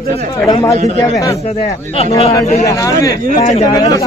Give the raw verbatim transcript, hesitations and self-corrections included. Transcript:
बड़ा माल खींचा है। पाँच हजार।